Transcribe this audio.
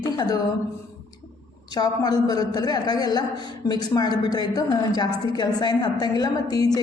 ಅದು ಚಾಪ್ ಮಾಡೋದು ಬರುತ್ತಲ್ರಿ, ಅದ್ರಾಗೆಲ್ಲ ಮಿಕ್ಸ್ ಮಾಡಿಬಿಟ್ರೆ ಇತ್ತು. ಜಾಸ್ತಿ ಕೆಲಸ ಏನು ಹತ್ತಂಗಿಲ್ಲ ಮತ್ತು ಈಜಿ.